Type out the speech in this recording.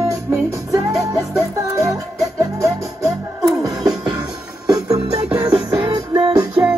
Me testify. Ooh. You can make a sinner change.